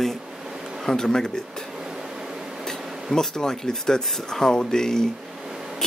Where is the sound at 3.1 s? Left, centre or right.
Centre.